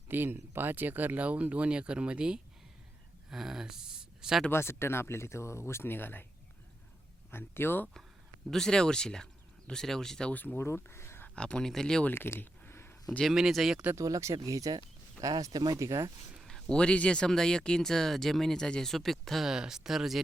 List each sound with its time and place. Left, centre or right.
0.1 s speech: right; by 4.4 s centre
4.5 s speech: left
7.3 s speech: left
8.4 s speech: centre
10.3 s speech: left
10.7 s speech: left
11.3 s speech: centre
12.0 s a sound: left
13.2 s speech: centre
13.9 s speech: right
16.4 s speech: centre